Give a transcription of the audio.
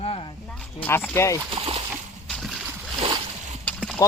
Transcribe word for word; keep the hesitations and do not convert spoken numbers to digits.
আজকে।